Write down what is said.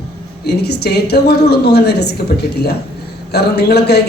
എനിക്ക് സ്റ്റേറ്റ് അവാർഡുകളൊന്നും അങ്ങനെ നിരസിക്കപ്പെട്ടിട്ടില്ല. കാരണം നിങ്ങളൊക്കെ.